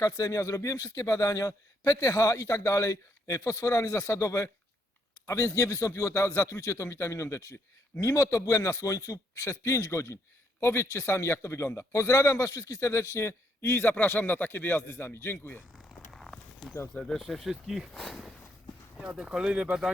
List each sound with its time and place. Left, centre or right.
0.0 s a man's voice: left
13.9 s speech: left
16.1 s walk: centre
16.9 s speech: centre
18.9 s speech: centre